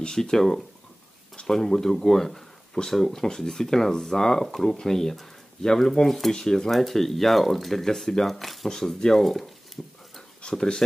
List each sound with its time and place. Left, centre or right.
0.1 s speech: centre
8.6 s speech: centre
9.8 s dog: centre
10.4 s speech: centre